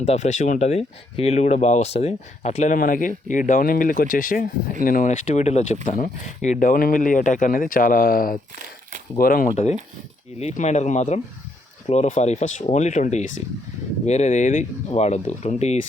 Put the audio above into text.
అంత ఫ్రెష్గా ఉంటుంది, ఈల్డ్ కూడా బాగా వస్తుంది. అట్లనే మనకి ఈ డౌనీ మిల్లికి వచ్చేసి నేను నెక్స్ట్ వీడియోలో చెప్తాను. ఈ Downey milli attack అనేది చాలా ఘోరంగా ఉంటుంది. ఈ లీఫ్ మైనర్కి మాత్రం క్లోరోఫారిఫస్ ఓన్లీ 20 EC, వేరేది ఏది వాడొద్దు. 20 EC.